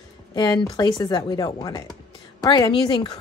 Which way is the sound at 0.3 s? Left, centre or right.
Centre.